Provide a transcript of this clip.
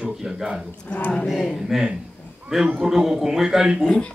Cokia ngatho. Amen. Rĩu kũndũ gũkũ mwĩ karibu.